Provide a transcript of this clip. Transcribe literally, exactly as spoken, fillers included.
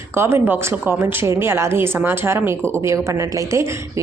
Comment బాక్స్లో comment చేయండి. అలాగే ఈ సమాచారం మీకు ఉపయోగపడినట్లయితే.